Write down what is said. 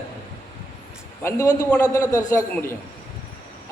வந்து வந்து போனால் தானே தரிசாக்க முடியும்.